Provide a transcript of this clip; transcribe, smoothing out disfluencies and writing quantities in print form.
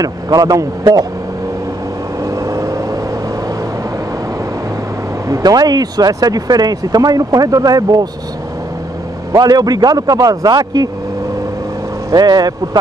Que ela dá um pó. Então é isso, essa é a diferença. Estamos aí no corredor da Rebouças. Valeu, obrigado Kawasaki por estar.